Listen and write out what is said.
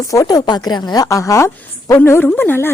Photo பாக்குறாங்க. ஆஹா, பொண்ணு ரொம்ப நல்லா.